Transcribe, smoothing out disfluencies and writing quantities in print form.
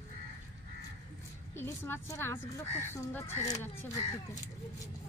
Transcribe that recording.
ইলিশ মাছের আঁশগুলো খুব সুন্দর ছেড়ে যাচ্ছে বটিতে।